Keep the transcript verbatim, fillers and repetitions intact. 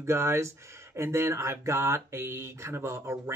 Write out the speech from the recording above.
Guys. And then I've got a kind of a, a